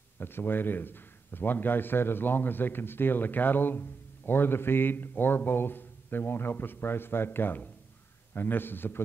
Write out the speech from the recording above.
That's the way it is. As one guy said, as long as they can steal the cattle or the feed or both, they won't help us price fat cattle. And this is the